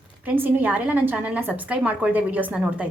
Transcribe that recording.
friends, ಇನ್ನು ಯಾರೆಲ್ಲ ನನ್ನ ಚಾನಲ್ನ ಸಬ್ಸ್ಕ್ರೈಬ್ ಮಾಡ್ಕೊಳ್ಳದೆ ವೀಡಿಯೋಸ್ನ ನೋಡ್ತಾ